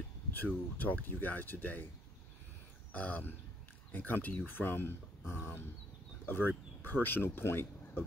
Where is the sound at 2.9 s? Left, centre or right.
Left.